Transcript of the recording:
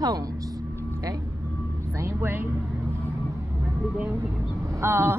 Cones. Okay, same way, right down here.